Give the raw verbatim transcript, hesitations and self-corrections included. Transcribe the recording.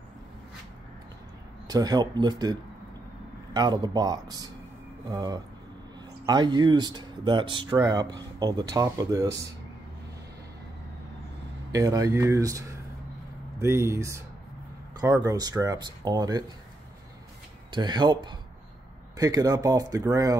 to help lift it out of the box. Uh, I used that strap on the top of this, and I used these cargo straps on it to help pick it up off the ground.